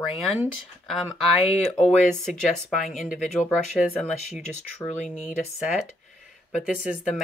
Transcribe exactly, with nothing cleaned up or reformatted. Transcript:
Brand. Um, I always suggest buying individual brushes unless you just truly need a set. But this is the